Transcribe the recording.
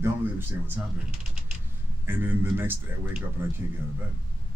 Don't really understand what's happening. And then the next day I wake up and I can't get out of bed.